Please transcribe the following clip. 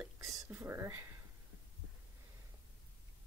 If we're.